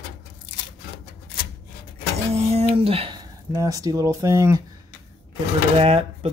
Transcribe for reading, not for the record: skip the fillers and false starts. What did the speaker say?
And nasty little thing. Get rid of that. But